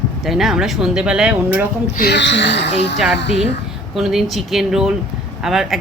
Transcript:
তাই না? আমরা সন্ধেবেলায় অন্যরকম খেয়েছি এই 4 দিন, কোনো দিন চিকেন রোল, আবার।